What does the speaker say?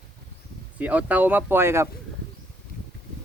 สิเอาเต่ามาปล่อยครับ